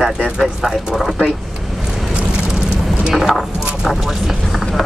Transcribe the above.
De vest a Europei. Ei au poposit.